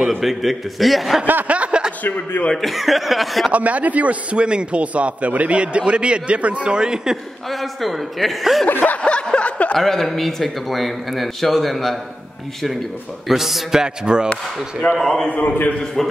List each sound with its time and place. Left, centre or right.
0.2 s a man's voice: centre
1.5 s a sound: right
2.0 s a man's voice: left
2.5 s a man's voice: centre
3.5 s a man's voice: right; by 7.2 s centre
7.4 s a man's voice: centre
8.6 s a man's voice: left
8.9 s a sound: left
9.8 s a man's voice: centre
13.3 s music: centre
14.3 s speech: left
15.0 s a man's voice: centre
15.2 s a man's voice: left
16.0 s a man's voice: centre